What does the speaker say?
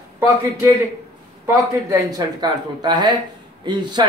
Pocketed, pocket the insult का अर्थ होता है इंसल्ट।